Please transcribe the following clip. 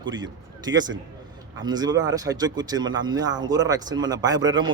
করিয়েন, ঠিক আছে? আপনি যেভাবে আরে সাহায্য করছেন, মানে আপনি আঙ্গুরা রাখছেন, মানে ভাই ব্রাদার।